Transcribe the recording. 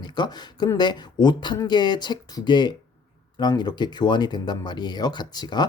근데 옷 한 개에 책 두 개랑 이렇게 교환이 된단 말이에요. 가치가.